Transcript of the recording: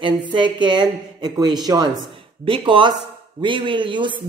And second equations because we will use